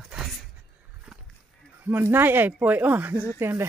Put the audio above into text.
Mun nai ai poi aw, zu tiang le.